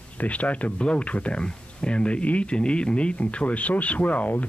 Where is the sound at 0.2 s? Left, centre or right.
Left.